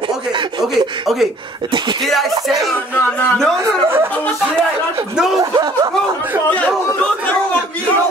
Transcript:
Okay. Did I say? No. No. No. Don't talk about me.